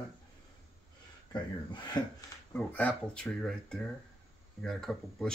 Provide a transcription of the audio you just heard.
Got your little apple tree right there. You got a couple bushes.